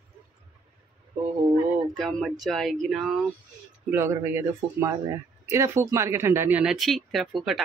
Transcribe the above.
ओहो, क्या मजा आएगी ना। ब्लॉगर भैया तो फूक मार रहे हैं, इधर फूक मार के ठंडा नहीं होना। अच्छी तेरा फूक हटा।